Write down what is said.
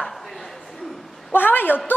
我还会有。